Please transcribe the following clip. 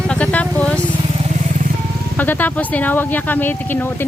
Pagkatapos tinawag niya kami,